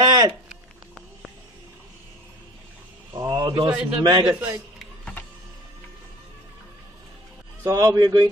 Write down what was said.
That! Oh, those maggots. So all we're going